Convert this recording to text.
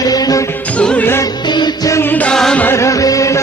വേണം, കുളത്തിൽ ചെന്താമര വേണം.